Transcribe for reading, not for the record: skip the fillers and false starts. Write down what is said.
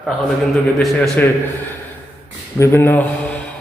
তাহলে কিন্তু এদেশে এসে বিভিন্ন।